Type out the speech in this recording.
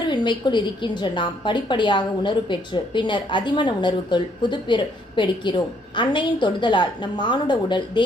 உணர்வின்மைக்குள் இருக்கின்ற நாம் படிப்படியாக உணர்வு பெற்று பின்னர் அதிமன உணர்வுக்குள் புதுப்பிறப்பெடுக்கிறோம். அன்னையின் தொடுதலால் நம் மானுட உடல்.